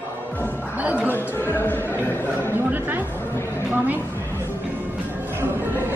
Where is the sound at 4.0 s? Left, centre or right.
Left.